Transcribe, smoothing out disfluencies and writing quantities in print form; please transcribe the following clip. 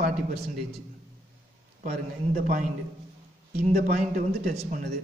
40% பாருங்கள், இந்த பாயிண்ட்டை வந்து டச் பண்ணுது.